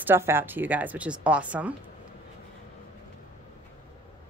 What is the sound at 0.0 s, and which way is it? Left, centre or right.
Speech, centre.